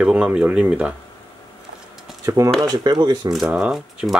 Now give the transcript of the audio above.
개봉하면 열립니다. 제품 하나씩 빼보겠습니다. 지금.